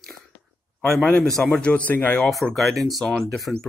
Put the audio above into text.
Hi, my name is Amarjot Singh. I offer guidance on different